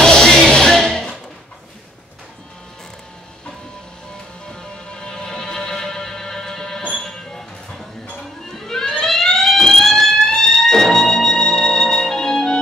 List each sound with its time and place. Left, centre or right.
0.0 s music: centre
0.7 s a sound: centre
4.5 s music: left
6.9 s train: centre
8.5 s fire alarm: centre